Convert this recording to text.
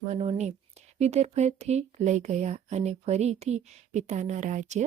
વિદર્ભથી લઈ ગયા અને ફરીથી પિતાના રાજ્ય.